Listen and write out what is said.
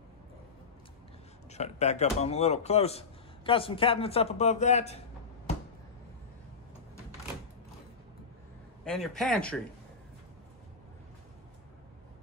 Try to back up, I'm a little close. Got some cabinets up above that. And your pantry.